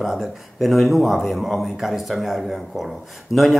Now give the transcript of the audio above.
Pradă, că noi nu avem oameni care să meargă încolo. Noi ne